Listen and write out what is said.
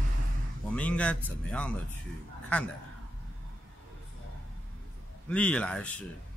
我们应该怎么样的去看待它？历来是。